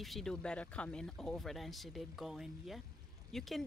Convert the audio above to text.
She do better coming over than she did going. Yeah, you can.